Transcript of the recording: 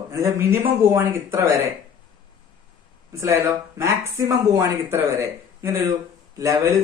എന്നുവെച്ചാൽ മിനിമം പോവാണെങ്കിൽ ഇത്ര വരെ, മനസ്സിലായല്ലോ? മാക്സിമം പോവാണെങ്കിൽ ഇത്ര വരെ, ഇങ്ങനെ ഒരു ലെവൽ.